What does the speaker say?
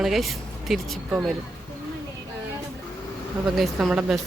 Guys, തിരിച്ചിപ്പം വരും. അപ്പം guys, നമ്മുടെ ബസ്.